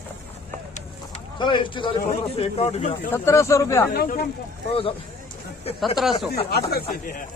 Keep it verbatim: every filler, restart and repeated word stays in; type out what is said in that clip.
चला, S T झाली पंधराशे एकावन्न रुपया. सतराशे रुपया. हो, सतराशे.